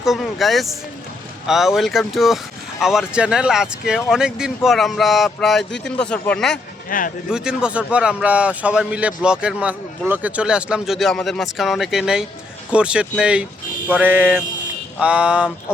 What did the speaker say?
Guys, welcome to our channel. আজকে অনেক দিন পর আমরা প্রায় 2-3 বছর পর না, 2-3 বছর পর আমরা সবাই মিলে ব্লকে চলে আসলাম। যদিও আমাদের মাঝখানে অনেকেই নেই, খোরশেদ নেই, পরে।